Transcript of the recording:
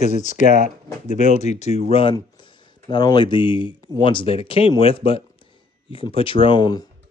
Because it's got the ability to run not only the ones that it came with, but you can put your own.